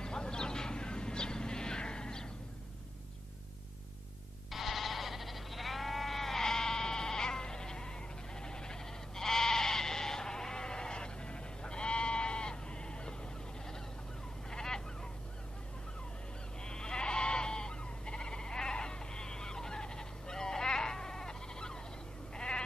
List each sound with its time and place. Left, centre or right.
0.0 s vehicle: centre
4.5 s sheep: centre
16.6 s goat: centre
22.3 s sheep: centre